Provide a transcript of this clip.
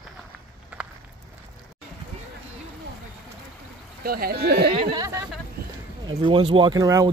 Go ahead. Everyone's walking around with